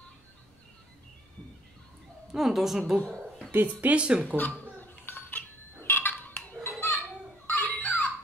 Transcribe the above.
Ну, он должен был петь песенку.